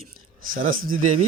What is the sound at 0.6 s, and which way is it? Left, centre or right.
Speech, right.